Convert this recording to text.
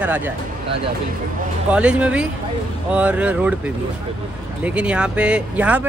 राजा है। राजा बिल्कुल। कॉलेज में भी और रोड पे भी। लेकिन यहाँ पे।